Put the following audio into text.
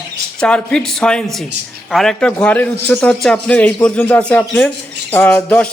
4 fit 6 ইঞ্চি। আর একটা ঘরের উচ্চতা হচ্ছে আপনার এই পর্যন্ত আছে আপনার 10।